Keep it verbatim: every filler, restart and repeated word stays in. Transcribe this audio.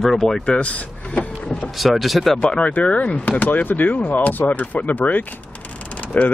Convertible like this. So just hit that button right there, and that's all you have to do. Also have your foot in the brake.